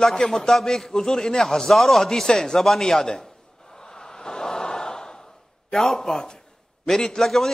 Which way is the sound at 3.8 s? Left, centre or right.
Centre.